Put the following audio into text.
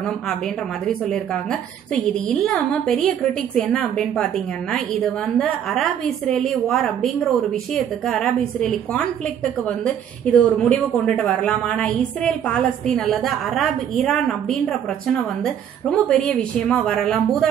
அப்படின்ற மாதிரி சொல்லியிருக்காங்க. ஸோ இது இல்லாம பெரிய கிரிட்டிக்ஸ் என்ன அப்படின்னு பார்த்தீங்கன்னா, இது வந்து அராப் இஸ்ரேலி வார் அப்படிங்கிற ஒரு விஷயத்துக்கு, அராப் இஸ்ரேலி கான்ஃபிளிக்ட்டுக்கு வந்து இது ஒரு முடிவு கொண்டுட்டு வரலாம். ஆனா இஸ்ரேல் பாலஸ்தீன் அல்லது அராப் ஈரான் அப்படின்ற பிரச்சனை வந்து ரொம்ப பெரிய விஷயமா வரலாம். பூதா.